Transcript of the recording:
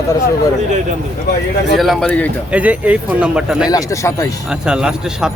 এই যে এই ফোন নাম্বারটা নাকি? লাস্টে 27। আচ্ছা, লাস্টে।